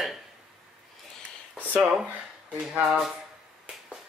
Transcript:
So we have